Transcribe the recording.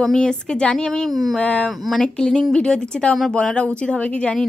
আমি আজকে জানি আমি মানে ক্লিনিং ভিডিও দিচ্ছি, তাও আমার বলাটা উচিত হবে কি জানি।